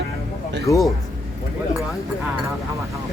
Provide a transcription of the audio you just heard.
Good. How much?